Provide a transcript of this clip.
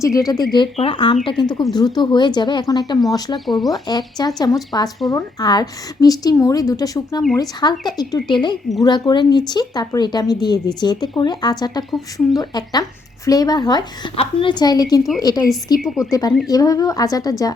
Greater দিয়ে great করা আমটা কিন্তু খুব দ্রুত হয়ে যাবে। এখন একটা মশলা করব। 1 চা চামচ পাঁচফোড়ন আর মিষ্টি মরিচ, দুটো শুকনো মরিচ হালকা একটু টেলে গুঁড়া করে নিচ্ছি। তারপর এটা আমি দিয়ে দিচ্ছি। এতে করে আচারটা খুব সুন্দর একটা ফ্লেভার হয়। আপনারা চাইলে কিন্তু এটা স্কিপও করতে পারেন। এভাবেও আচারটা